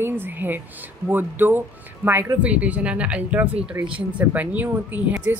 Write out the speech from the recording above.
हैं वो दो microfiltration and ultra filtration से बनी होती हैं। जिस